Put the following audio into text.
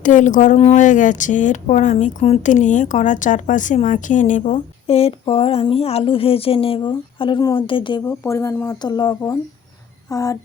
তেল গরম হয়ে গেছে। এরপর আমি খুন্তি নিয়ে কড়ার চারপাশে মাখিয়ে নেব। এরপর আমি আলু ভেজে নেব। আলুর মধ্যে দেব পরিমাণ মতো লবণ আর।